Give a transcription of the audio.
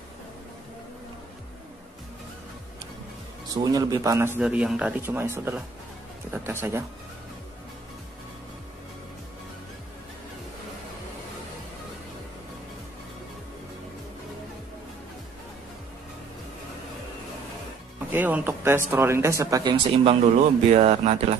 Suhunya lebih panas dari yang tadi, cuma ya sudahlah, kita tes saja. Oke, untuk tes scrolling test saya pakai yang seimbang dulu biar nantilah.